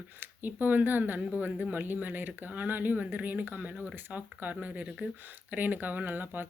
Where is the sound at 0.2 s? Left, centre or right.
Right.